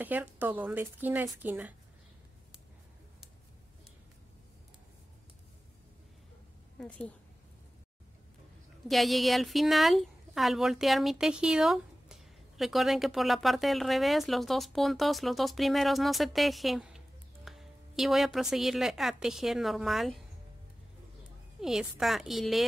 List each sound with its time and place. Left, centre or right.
0.0 s speech: centre
8.8 s a woman's voice: centre
21.5 s speech: centre